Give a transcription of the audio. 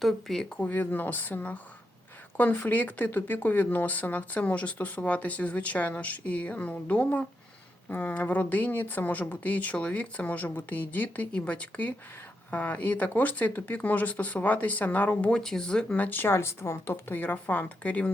Тупік у відносинах. Конфлікти, тупік у відносинах. Це може стосуватися, звичайно ж, і, ну, дома, в родині. Це може бути і чоловік, це може бути і діти, і батьки. І також цей тупік може стосуватися на роботі з начальством, тобто ієрофант, керівник.